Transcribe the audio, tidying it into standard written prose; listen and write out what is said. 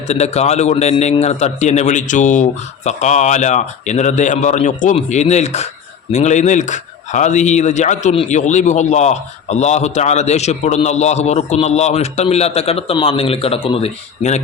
അദ്ദേഹത്തിന്റെ കാലുകൊണ്ട് എന്നെ ഇങ്ങനെ തട്ടി എന്നെ വിളിച്ചു. ഫഖാല, എന്നിട്ട് അദ്ദേഹം പറഞ്ഞു, ഖും, എഴുന്നേൽക്ക്, നിങ്ങൾ എഴുന്നേൽക്ക്. ഹാദിഹി ലജഅത്തുൻ യുഗ്ലിബുഹു അല്ലാഹ്, അല്ലാഹു തആല ദേഷ്യപ്പെടുന്ന, അള്ളാഹു വെറുക്കുന്ന, അള്ളാഹുവിന് ഇഷ്ടമില്ലാത്ത കടത്തമാണ് നിങ്ങൾ കിടക്കുന്നത്. ഇങ്ങനെ.